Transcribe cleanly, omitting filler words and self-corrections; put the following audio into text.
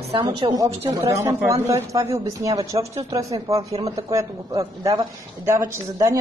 Само че общия устройствен план, той това ви обяснява, че общия устройствен план, фирмата, която го дава, че задание.